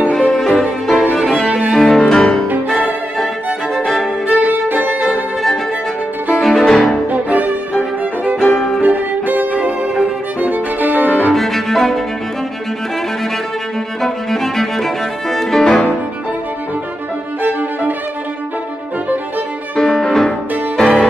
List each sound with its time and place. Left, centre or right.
0.1 s violin: centre
1.7 s cello: centre
4.3 s violin: right
6.6 s music: centre
7.1 s music: right
8.4 s music: centre
8.8 s music: right
10.4 s violin: right
11.3 s cello: centre
14.0 s music: centre
17.4 s violin: right
19.7 s music: centre